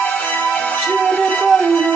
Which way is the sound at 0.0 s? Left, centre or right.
Left.